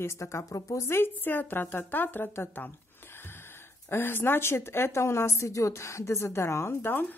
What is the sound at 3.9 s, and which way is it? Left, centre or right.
A woman's voice, left.